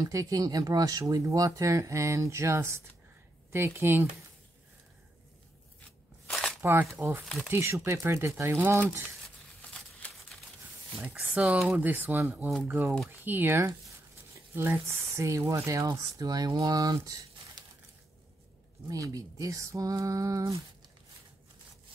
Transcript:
I'm taking a brush with water and just taking part of the tissue paper that I want, like so. This one will go here. Let's see, what else do I want? Maybe this one.